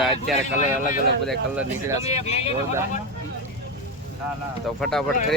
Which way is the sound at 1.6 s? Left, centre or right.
Centre.